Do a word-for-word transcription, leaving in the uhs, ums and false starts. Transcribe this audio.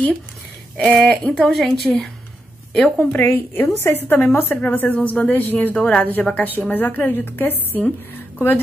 É, então, gente, eu comprei, eu não sei se eu também mostrei pra vocês umas bandejinhas douradas de abacaxi, mas eu acredito que sim. Como eu